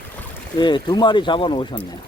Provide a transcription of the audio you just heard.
예, 두 마리 잡아 놓으셨네요.